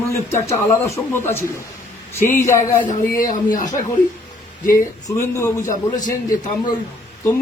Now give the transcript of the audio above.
তাম্রলিপ্ত একটা আলাদা সভ্যতা ছিল। সেই জায়গায় দাঁড়িয়ে আমি আশা করি যে শুভেন্দুবাবু যা বলেছেন যে।